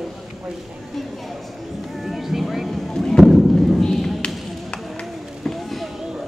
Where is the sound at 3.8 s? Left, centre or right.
Centre.